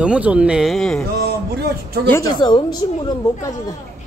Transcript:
너무 좋네. 무료 족욕장. 여기서 음식물은 못 가지나.